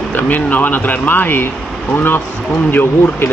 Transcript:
También nos van a traer más y un yogur que le